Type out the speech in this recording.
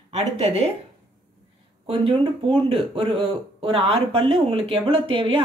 அடுத்தது கொஞ்சோண்டு பூண்டு, ஒரு 6 பல்லு, உங்களுக்கு எவ்வளோ தேவையோ.